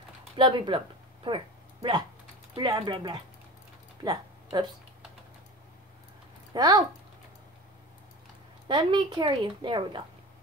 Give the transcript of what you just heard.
Blubby blub. Come here. Blah. Blah, blah, blah. Blah. Oops. No! Let me carry you. There we go.